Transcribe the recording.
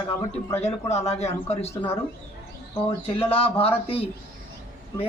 కాబట్టి ప్రజలు కూడా అలాగే అనుకరిస్తున్నారు. ఓ చెల్లెలా భారతి.